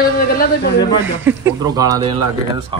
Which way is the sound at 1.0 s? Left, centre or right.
Centre.